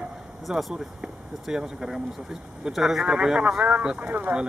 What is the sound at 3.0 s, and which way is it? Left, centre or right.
Speech, centre.